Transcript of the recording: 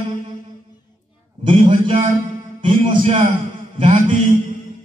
2003 ମସିହା ଯାହାକି।